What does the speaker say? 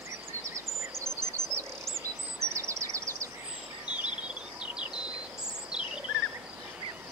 (no speech)